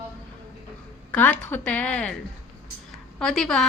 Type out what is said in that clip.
Cat Hotel. O, di ba?